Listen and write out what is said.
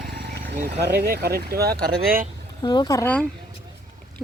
కర్రదే కరెక్ట్వా కర్రదే. ఓ కర్ర.